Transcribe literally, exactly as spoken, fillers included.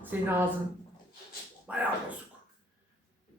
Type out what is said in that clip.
Senin ağzın bayağı bozuk.